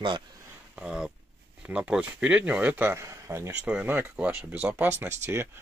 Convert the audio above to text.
Напротив переднего, это не что иное, как ваша безопасность и